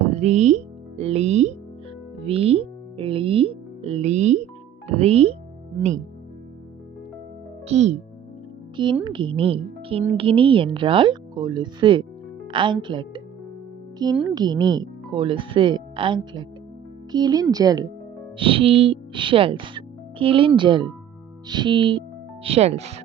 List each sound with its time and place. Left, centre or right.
0.0 s speech: right
7.7 s speech: right
14.3 s speech: centre